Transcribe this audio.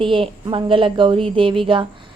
మంగళ గౌరీదేవిగా.